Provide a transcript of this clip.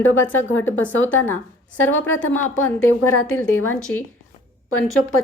खंडोबाचा घट बसवताना सर्वप्रथम आपण देवघरातील देवांची पंचोपचार.